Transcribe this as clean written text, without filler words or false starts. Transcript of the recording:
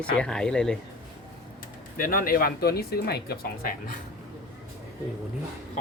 เสียหายอะไรเลย Denon A1 ตัวนี้ซื้อใหม่เกือบ200,000นะ โอ้โหนี่